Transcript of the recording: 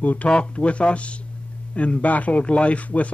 Who talked with us and battled life with